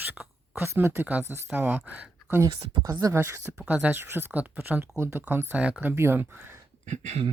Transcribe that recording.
Kosmetyka została. Tylko nie chcę pokazywać, chcę pokazać wszystko od początku do końca, jak robiłem.